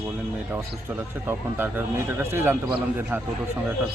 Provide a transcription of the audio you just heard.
বললেন মেয়েটা অসুস্থ লাগছে। তখন তার কাছে, মেয়েটার কাছ থেকে জানতে পারলাম যে হ্যাঁ, টোটোর সঙ্গে একটা।